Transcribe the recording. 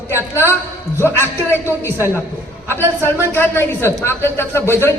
त्यातला जो ॲक्टर आहे तो दिसायला लागतो. आपल्याला सलमान खान नाही दिसत, मग आपल्याला त्यातला बजरंग.